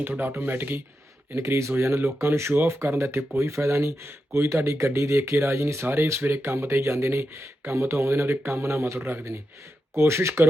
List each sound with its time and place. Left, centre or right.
0.2 s speech: right
1.4 s speech: right